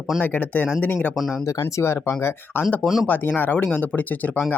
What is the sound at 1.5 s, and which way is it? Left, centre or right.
Speech, left.